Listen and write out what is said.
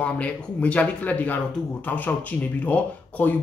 မလဲ။အခု Major League Club တွေကတော့သူ့ကိုတောက်လျှောက်ကြည့်နေပြီးတော့ခေါ်ယူ